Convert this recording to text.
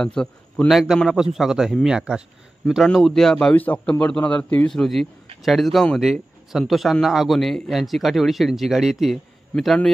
पुन्हा एकदा मनापासून स्वागत आहे. मी आकाश. मित्रांनो, उद्या 22 ऑक्टोबर 2023 रोजी चाळीसगावमध्ये संतोष अण्णा आगोने यांची काठेवाडी शेळींची गाडी येते. मित्रांनो.